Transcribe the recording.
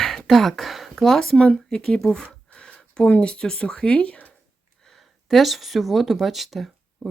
Так, класман, який був повністю сухий, теж всю воду, бачите,